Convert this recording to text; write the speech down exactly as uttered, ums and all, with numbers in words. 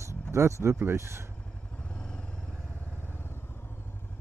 That's the place.